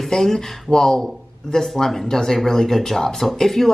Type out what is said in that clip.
Thing, well, this lemon does a really good job. So if you